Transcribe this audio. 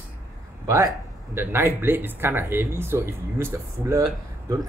But the knife blade is kind of heavy, so if you use the fuller, don't